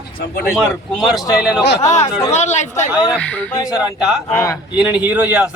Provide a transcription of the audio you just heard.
Kumar style అని ఒక అతను ఉన్నాడు. ఆయన ప్రొడ్యూసర్ అంట. ఈయనని హీరో చేస్తారు.